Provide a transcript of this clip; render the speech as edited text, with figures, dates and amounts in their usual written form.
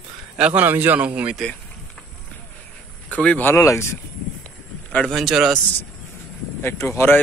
এখন আমি জনভূমিতে, খুবই ভালো লাগছে, অ্যাডভেঞ্চারাস, একটু হরাই।